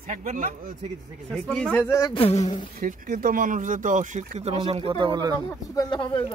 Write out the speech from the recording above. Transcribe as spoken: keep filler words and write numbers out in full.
শিক্ষিত মানুষ তো অশিক্ষিতের মতন কথা বলে।